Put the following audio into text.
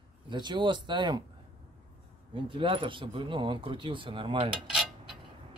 Для чего ставим вентилятор, чтобы он крутился нормально?